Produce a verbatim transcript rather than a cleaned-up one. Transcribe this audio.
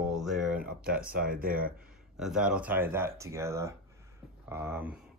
There and up that side there. Uh, that'll tie that together. Um,